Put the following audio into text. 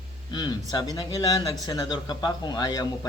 Sabi ng ilan, nagsenador ka pa kung ayaw mo pa.